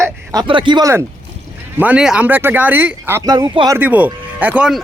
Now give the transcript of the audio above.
আপনারা কি বলেন? মানে আমরা একটা গাড়ি আপনার উপহার দিব। এখন।